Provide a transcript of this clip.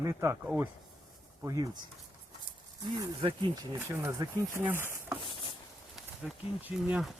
Не так, а ось по гілці. І закінчення. Ще в нас закінчення. Закінчення.